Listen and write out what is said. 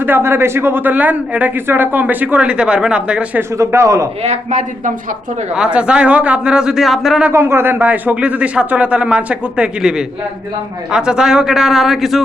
যদি আপনারা বেশি কবুতর নেন, এটা কিছু একটা কম বেশি করে নিতে পারবেন, আপনাকে সেই সুযোগ দেওয়া হলো। এক মাটির দাম 700 টাকা। আচ্ছা যাই হোক, আপনারা যদি আপনারা না কম করে দেন ভাই, সগলি যদি 700 তাহলে মানুষে কোথা কি নেবে? দিলাম ভাই। আচ্ছা যাই হোক, এটা আর কিছু।